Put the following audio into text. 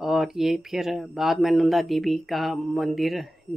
और ये फिर बाद में नंदा देवी का मंदिर।